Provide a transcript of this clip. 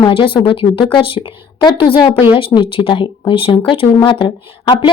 माझ्यासोबत युद्ध करशील तर तुझं अपयश निश्चित आहे. पण शंखचूड मात्र आपल्या